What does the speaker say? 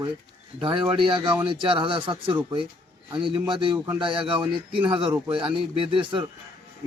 ढाळेवाडी या गावाने 4700 रुपये आणि लिंबादेवी उखंडा या गावाने 3000 रुपये आणि बेद्रेसर.